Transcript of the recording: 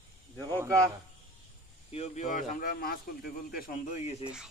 দেখউক্কা, প্রিয় ভিউয়ার্স, আমরা মাছ খুলতে খুলতে সন্ধ্যা অই গেছে।